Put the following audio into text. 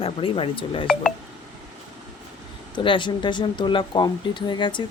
তারপরেই বাড়ি চলে আসবো। তো রেশন টেশন তোলা কমপ্লিট হয়ে গেছে।